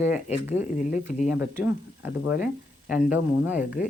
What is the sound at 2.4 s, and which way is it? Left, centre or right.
Speech, centre.